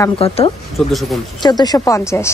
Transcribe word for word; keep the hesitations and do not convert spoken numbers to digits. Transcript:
দাম কত? চোদ্দশো পঞ্চাশ। চোদ্দশো পঞ্চাশ।